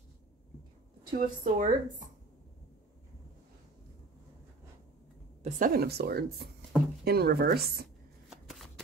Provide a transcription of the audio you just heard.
Two of Swords, the Seven of Swords in reverse.